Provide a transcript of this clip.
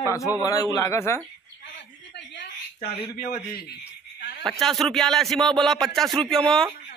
પાછો વળે એવું લાગે છે. 40 રૂપિયા વધી. 50 રૂપિયા આલ્યા સીમા, બોલો 50 રૂપિયામાં.